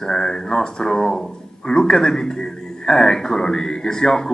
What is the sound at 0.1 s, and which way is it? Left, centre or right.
Speech, left.